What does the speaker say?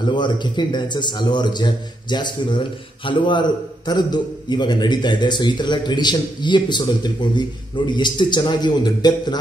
ಹಲವಾರು caffeine dances, ಹಲವಾರು ಜಾಸ್ ಫ್ಯೂನರಲ್, ಹಲವಾರು ತರದ್ದು ಇವಾಗ ನಡೀತಾ ಇದೆ. ಸೊ ಈ ಥರ ಎಲ್ಲ ಟ್ರೆಡಿಷನ್ ಈ ಎಪಿಸೋಡ್ ಅಲ್ಲಿ ತಿಳ್ಕೊಂಡ್ವಿ. ನೋಡಿ ಎಷ್ಟು ಚೆನ್ನಾಗಿ ಒಂದು ಡೆತ್ನ.